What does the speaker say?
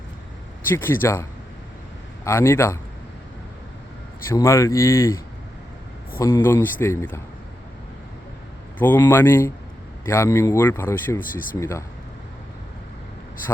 지키자, 아니다. 정말 이 혼돈 시대입니다. 복음만이 대한민국을 바로 세울 수 있습니다.